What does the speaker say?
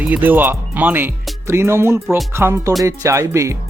দেওয়া মানে তৃণমূল প্রক্ষান্তরে চাইবে।